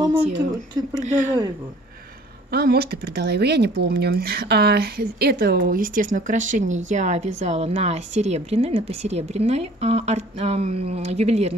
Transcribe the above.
По-моему, ты продала его. А может, и продала его, я не помню. Это, естественно, украшение я вязала на серебряной, на посеребряной ювелирной.